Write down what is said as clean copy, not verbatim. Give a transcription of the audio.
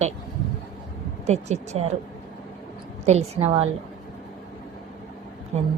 తెచ్చిచ్చారు తెలిసిన వాళ్ళు.